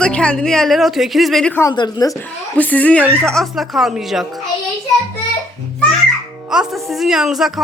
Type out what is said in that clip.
Da kendini yerlere atıyor. İkiniz beni kandırdınız. Bu sizin yanınıza asla kalmayacak. Yaşasın. Asla sizin yanınıza.